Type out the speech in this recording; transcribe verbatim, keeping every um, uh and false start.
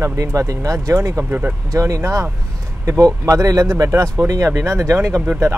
அப்படின்னு பார்த்தீங்கன்னா journey computer. ஜேர்னினா இப்போது மதுரையிலேருந்து மெட்ராஸ் போகிறீங்க அப்படின்னா அந்த ஜேர்னி கம்ப்யூட்டர்.